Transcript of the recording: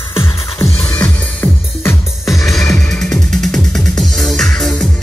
(no speech)